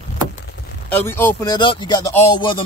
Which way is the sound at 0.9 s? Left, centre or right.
Centre.